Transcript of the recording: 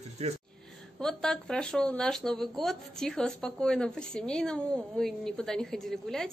Вот так прошел наш Новый год. Тихо, спокойно, по-семейному. Мы никуда не ходили гулять.